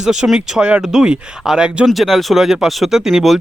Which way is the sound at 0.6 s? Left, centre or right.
Right.